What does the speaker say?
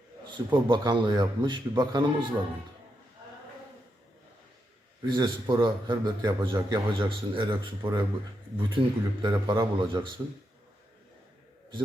Spor Bakanlığı yapmış bir bakanımız var burada. Rize Spor'a elbette yapacaksın. Erek Spor'a, bütün kulüplere para bulacaksın. Bizim